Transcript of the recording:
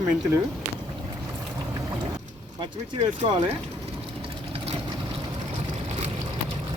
మెంతులు, పచ్చిమిర్చి వేసుకోవాలి.